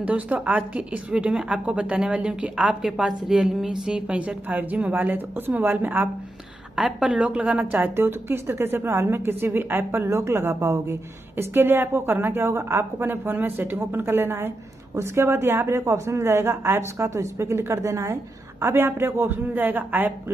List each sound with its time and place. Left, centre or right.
0.0 s a woman's voice: right
6.7 s a woman's voice: centre; by 20.1 s right